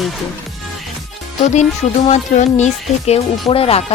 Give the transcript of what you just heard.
নিচে। এতদিন শুধুমাত্র নিচ থেকে উপরের আকাশ।